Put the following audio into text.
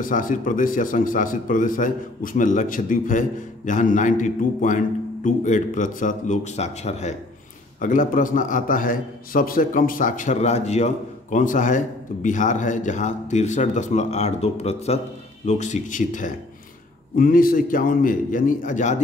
शासित प्रदेश या संघ शासित प्रदेश है उसमें लक्षद्वीप है, जहां 92.28% लोग साक्षर है। अगला प्रश्न आता है, सबसे कम साक्षर राज्य कौन सा है? तो बिहार है, जहां 63.82% लोग शिक्षित हैं। 1951 में यानी आज़ादी।